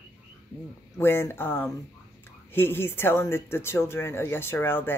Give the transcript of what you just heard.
When he's telling the children of Yasharel